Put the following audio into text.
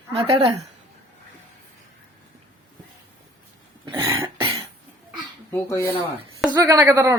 ಮಾತಾಡ. ಮೂಕ ಏನವ? ಕಾಣಕತ್ತಾರ.